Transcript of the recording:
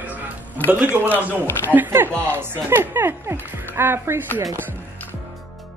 But look at what I'm doing on football Sunday. I appreciate you.